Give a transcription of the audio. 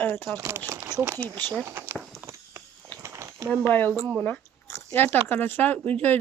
Evet arkadaşlar, çok iyi bir şey. Ben bayıldım buna. Evet arkadaşlar, videoyu